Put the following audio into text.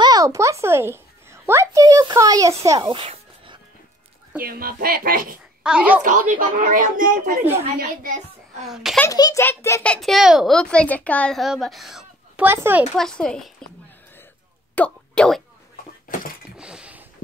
Well, Presley, what do you call yourself? You're my Pepe. You just called me by my real name. I made this. Kenny just did it too. Oops, I just called her. But Presley, Presley. Go, do it.